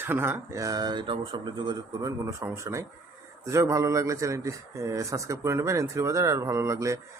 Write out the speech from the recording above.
না, এটা অবশ্য আপনি যোগাযোগ করবেন, কোনো সমস্যা নাই। তো যাই হোক, ভালো লাগলে চ্যানেলটি সাবস্ক্রাইব করে নেবেন N3 বাজার, আর ভালো লাগলে।